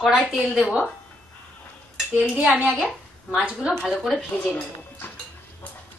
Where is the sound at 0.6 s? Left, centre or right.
Centre.